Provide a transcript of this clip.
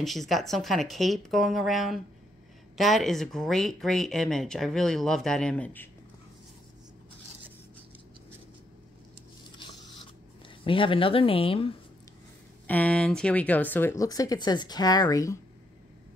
And she's got some kind of cape going around. That is a great, great image. I really love that image. We have another name, and here we go. So it looks like it says Carrie.